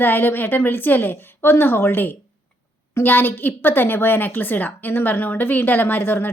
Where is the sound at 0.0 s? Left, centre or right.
Left.